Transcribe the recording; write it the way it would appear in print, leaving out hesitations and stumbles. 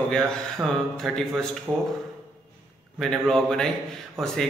हो गया 31 को मैंने व्लॉग बनाई और से।